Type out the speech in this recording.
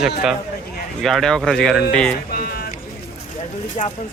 शकता, गाड्या वखराची गॅरंटी आहे.